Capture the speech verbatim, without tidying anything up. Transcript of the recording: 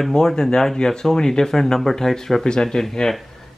But more than that, you have so many different number types represented here.